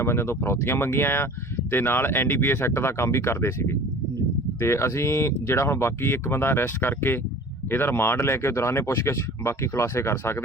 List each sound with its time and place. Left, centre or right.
0.0 s speech: left